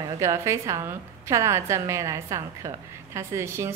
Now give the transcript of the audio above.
有一个非常漂亮的正妹来上课，她是新。